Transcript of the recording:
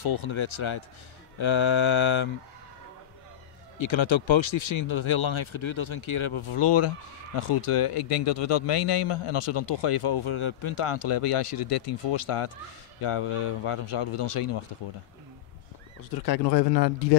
Volgende wedstrijd. Je kan het ook positief zien dat het heel lang heeft geduurd dat we een keer hebben verloren. Nou goed, ik denk dat we dat meenemen. En als we dan toch even over het puntenaantal hebben, ja, als je er 13 voor staat, ja, waarom zouden we dan zenuwachtig worden? Als we terugkijken nog even naar die